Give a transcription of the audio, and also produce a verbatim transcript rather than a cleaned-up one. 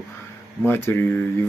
матерью.